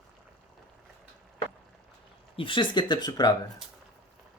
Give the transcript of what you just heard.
I wszystkie te przyprawy.